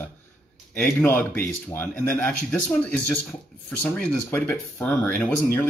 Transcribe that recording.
eggnog-based one. And then actually this one is just, for some reason, is quite a bit firmer, and it wasn't nearly